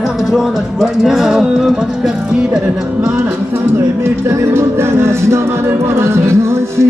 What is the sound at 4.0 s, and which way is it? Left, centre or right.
Music, right.